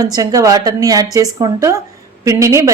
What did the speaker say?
కొంచెంగా వాటర్ని యాడ్ చేసుకుంటూ పిండిని